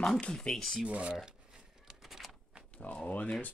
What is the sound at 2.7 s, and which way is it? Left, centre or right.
Speech, left.